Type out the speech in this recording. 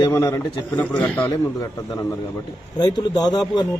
ఏమన్నారంటే చెప్పినప్పుడు కట్టాలి, ముందు కట్టొద్దని అన్నారు కాబట్టి రైతులు దాదాపుగా.